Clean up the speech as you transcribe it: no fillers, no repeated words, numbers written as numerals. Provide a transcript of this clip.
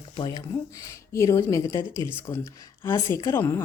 పోయాము. ఈరోజు మిగతాది తెలుసుకుందాం. ఆ శిఖరం.